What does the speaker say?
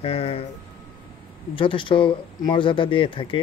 যথেষ্ট মর্যাদা দিয়ে থাকে।